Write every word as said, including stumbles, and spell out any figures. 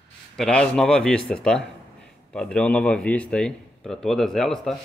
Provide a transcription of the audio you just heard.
Para as Nova Vistas, tá? Padrão Nova Vista aí, para todas elas, tá?